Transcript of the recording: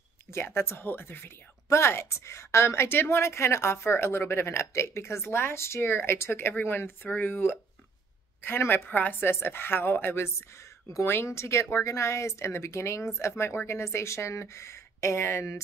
Yeah, that's a whole other video. But I did want to kind of offer a little bit of an update because last year I took everyone through kind of my process of how I was going to get organized and the beginnings of my organization. And